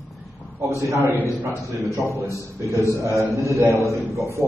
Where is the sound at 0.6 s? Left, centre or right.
Right.